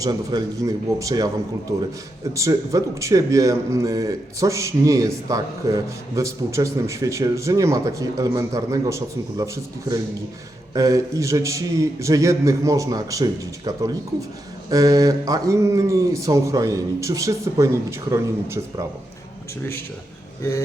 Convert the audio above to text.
Obrzędów religijnych było przejawem kultury. Czy według Ciebie coś nie jest tak we współczesnym świecie, że nie ma takiego elementarnego szacunku dla wszystkich religii i że jednych można krzywdzić, katolików, a inni są chronieni? Czy wszyscy powinni być chronieni przez prawo? Oczywiście.